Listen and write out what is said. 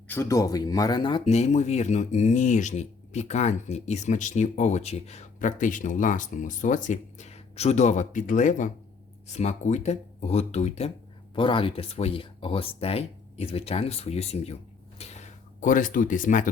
Чудовий маринад, неймовірно ніжні, пікантні і смачні овочі практично у власному соці. Чудова підлива. Смакуйте, готуйте, порадуйте своїх гостей і, звичайно, свою сім'ю. Користуйтесь методом.